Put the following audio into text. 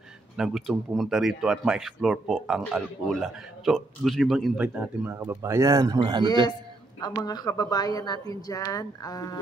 Na gustong pumunta rito at ma-explore po ang Al-Ula. So, gusto niyo bang invite natin mga kababayan? Mga ano Yes, ang mga kababayan natin dyan,